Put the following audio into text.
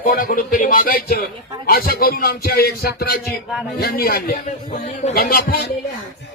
कोणाकडून तरी मागायचं, असं करून आमच्या एक 17ची यांनी आणल्या गंगापूर.